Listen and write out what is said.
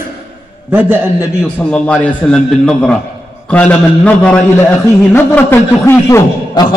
بدأ النبي صلى الله عليه وسلم بالنظرة، قال: من نظر إلى أخيه نظرة تخيفه.